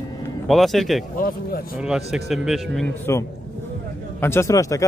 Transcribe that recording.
Баласы эркек. Баласы ургач. Ургач, 85 000 сом. Канча сурашты, ака?